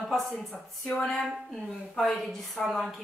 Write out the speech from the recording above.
Un po' a sensazione, poi registrando anche.